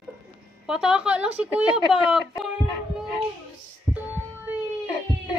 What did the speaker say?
Pataka lang si Kuya Bob. Moves, toy.